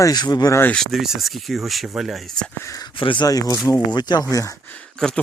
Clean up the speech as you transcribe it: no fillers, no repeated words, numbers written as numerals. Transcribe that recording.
Вибираєш, дивіться, скільки його ще валяється. Фреза його знову витягує.